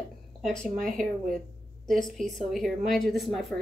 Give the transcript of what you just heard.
Actually, my hair with this piece over here. Mind you, this is my first.